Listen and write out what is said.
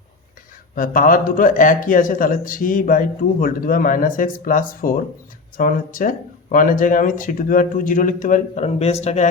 পাওয়ার দুটো একই আছে, তাহলে 3 by 2 whole to the power minus x plus 4 সমান হচ্ছে ওয়ানের জায়গায় আমি 3 to the power 2 0 লিখতে পারি, কারণ বেসটাকে।